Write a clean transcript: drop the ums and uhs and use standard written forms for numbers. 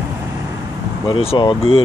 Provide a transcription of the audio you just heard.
But it's all good.